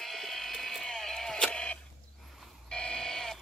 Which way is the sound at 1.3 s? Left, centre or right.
Left.